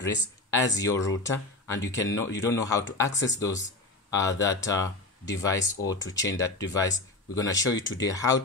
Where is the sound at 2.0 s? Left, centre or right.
Left.